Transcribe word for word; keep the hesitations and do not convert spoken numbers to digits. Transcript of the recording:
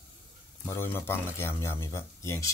ꯃꯔꯣꯏ ꯃꯄꯥꯡꯅ ꯀꯌꯥꯝ ꯌꯥꯝꯃꯤꯕ ꯌꯦꯡꯁꯤ꯫